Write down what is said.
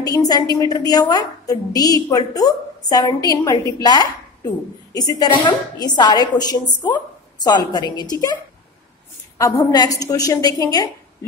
Centimetre दिया हुआ है, तो d equal to 17 multiply 2। इसी तरह हम ये सारे क्वेश्चंस को सॉल्व करेंगे, ठीक है। अब हम नेक्स्ट क्वेश्चन देखेंगे।